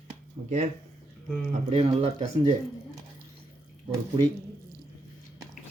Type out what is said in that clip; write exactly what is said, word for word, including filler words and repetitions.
Okay, அப்படியே நல்லா பிசைஞ்சு ஒரு புடி.